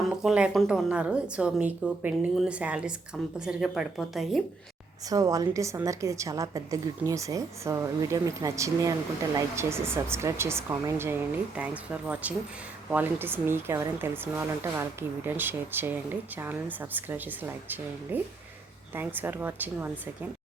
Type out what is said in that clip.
నమ్మకం లేకుండా ఉన్నారు. సో మీకు పెండింగ్ ఉన్న శాలరీస్ కంపల్సరీగా పడిపోతాయి. సో వాలంటీర్స్ అందరికీ ఇది చాలా పెద్ద గుడ్ న్యూసే. సో వీడియో మీకు నచ్చింది అనుకుంటే లైక్ చేసి, సబ్స్క్రైబ్ చేసి, కామెంట్ చేయండి. Thanks for watching. Volunteers మీకు ఎవరైనా తెలిసిన వాళ్ళు ఉంటే వాళ్ళకి ఈ వీడియోని షేర్ చేయండి. ఛానల్ని సబ్స్క్రైబ్ చేసి లైక్ చేయండి. Thanks for watching once again.